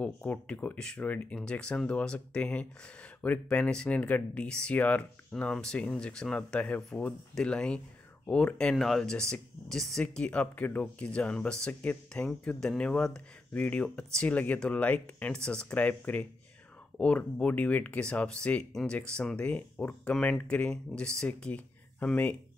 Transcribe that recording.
Corticosteroid injection दवा सकते हैं और एक पेनिसिलिन का DCR नाम से इंजेक्शन आता है वो दिलाएं और एनाल्जेसिक, जिससे कि आपके डॉग की जान बच सके। Thank you, धन्यवाद। वीडियो अच्छी लगे तो like and subscribe करें और बॉडी वेट के हिसाब से इंजेक्शन दें और कमेंट करें जिससे कि हमें।